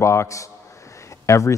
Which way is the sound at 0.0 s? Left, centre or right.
Left.